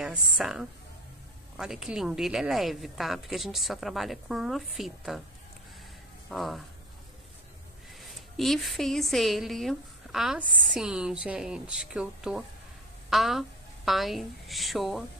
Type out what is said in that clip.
Essa. Olha que lindo, ele é leve, tá? Porque a gente só trabalha com uma fita. Ó. E fiz ele assim, gente, que eu tô apaixonada.